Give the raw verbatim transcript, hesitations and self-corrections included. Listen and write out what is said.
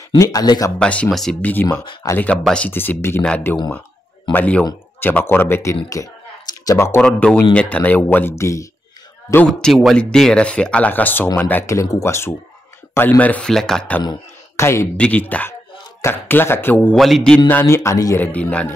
Ni ale ka baasi ma se Bigi ma, ale ka baasi tɛ se Bigi n'a denw ma. Maliyɛnw, cɛbakɔrɔ bɛɛ tɛ nin kɛ. Cɛbakɔrɔ dɔw ɲɛ tana ye waliden ye, dɔw tɛ waliden yɛrɛ fɛ ala ka sɔgɔmada kelen k'u ka so. Palimɛri filɛ k'a tanu k'a ye Bigi ta ka tila ka kɛ waliden naani ani yɛrɛden naani.